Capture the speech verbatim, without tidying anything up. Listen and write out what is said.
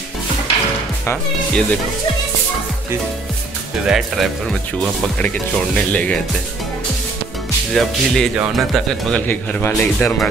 हाँ ये देखो, इस रैट रैपर में चूहा पकड़ के छोड़ने ले गए थे। जब भी ले जाओ ना तो अगल बगल के घर वाले इधर ना।